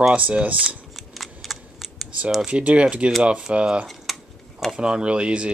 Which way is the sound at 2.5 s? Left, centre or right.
Right.